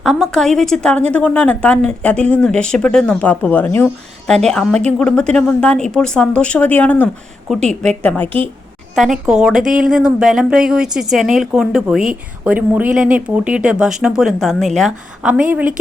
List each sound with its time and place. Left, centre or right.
0.0 s a woman's voice: centre